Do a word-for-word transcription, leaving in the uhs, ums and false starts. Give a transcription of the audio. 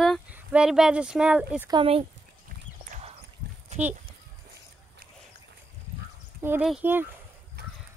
Very bad smell is coming. ठीक, ये देखिए।